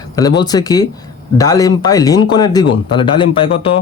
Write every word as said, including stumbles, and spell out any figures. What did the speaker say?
তাহলে বলছে কি ডালিম পায় লিনকনের দ্বিগুণ। তাহলে ডালিম পায় কত?